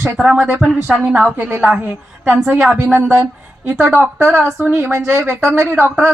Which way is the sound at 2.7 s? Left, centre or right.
Right.